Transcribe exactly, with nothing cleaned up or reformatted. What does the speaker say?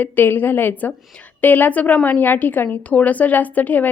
तेल घालायचं. तेलाचं प्रमाण या ठिकाणी थोडंसं जास्त ठेवायचं.